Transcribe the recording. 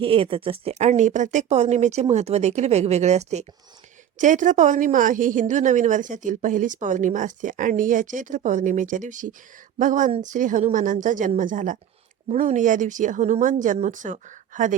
ही येतच असते आणि प्रत्येक पौर्णिमेचे महत्त्व देखील वेगवेगळे असते. चैत्र पौर्णिमा ही हिंदू नवीन वर्षातील पहिलीच पौर्णिमा असते आणि या चैत्र पौर्णिमेच्या दिवशी भगवान श्री हनुमानांचा जन्म झाला, म्हणून या दिवशी हनुमान जन्मोत्सव हा.